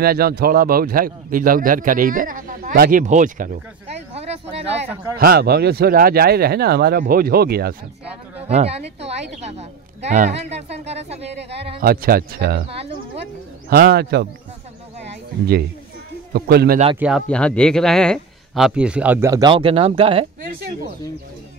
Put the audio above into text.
में जो थोड़ा बहुत है इधर उधर करेंगे, बाकी भोज करो। हाँ, भवरेश्वर आज आए रहे ना, हमारा भोज हो गया सब। हाँ। तो आई थे बाबा, गए रहन दर्शन करे सवेरे गए रहन। अच्छा अच्छा, हाँ तो जी, तो कुल मिला के आप यहाँ देख रहे हैं। आप इस गांव के नाम क्या है?